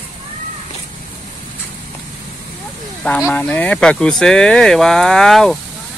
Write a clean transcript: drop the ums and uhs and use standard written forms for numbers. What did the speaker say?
Tamane bagus e, wow.